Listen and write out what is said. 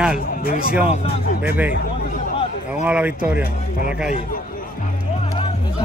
División BB. Aún a la victoria para la calle.